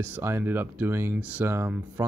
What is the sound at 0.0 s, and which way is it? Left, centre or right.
Speech, centre.